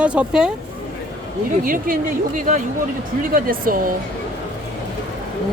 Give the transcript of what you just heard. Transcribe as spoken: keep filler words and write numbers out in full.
저패? 이렇게 이렇게 했는데 여기가 이거 이렇게 분리가 됐어.